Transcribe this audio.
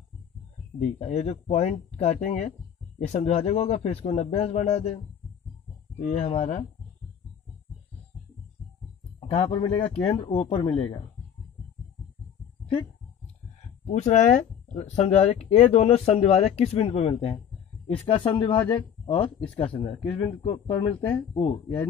D का। ये जो पॉइंट काटेंगे ये समद्विभाजक होगा, फिर इसको 90 अंश बना दें तो ये हमारा कहाँ पर मिलेगा, केंद्र ओ पर मिलेगा। ठीक, पूछ रहा है समद्विभाजक, ये दोनों समद्विभाजक किस बिंदु पर मिलते हैं, इसका समद्विभाजक और इसका समद्विभाजक किस बिंदु पर मिलते हैं, ओ, यानी।